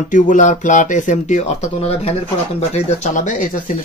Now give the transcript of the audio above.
Tubular, flat, SMT, অর্থাৎ ওনারা ভ্যানের পুরাতন ব্যাটারি দিয়ে চালাবে, এটা সিলেক্ট।